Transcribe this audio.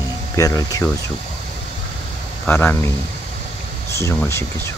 벼를 키워주고 바람이 수정을 시켜주고.